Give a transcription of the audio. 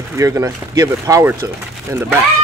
you're going to give it power to in the back.